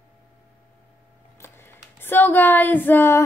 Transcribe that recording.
So guys,